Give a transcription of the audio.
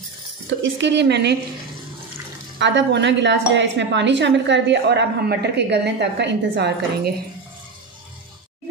तो इसके लिए मैंने आधा पौना गिलास जो है इसमें पानी शामिल कर दिया और अब हम मटर के गलने तक का इंतज़ार करेंगे।